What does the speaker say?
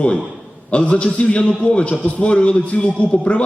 Але за часів Януковича постворювали цілу купу приватних.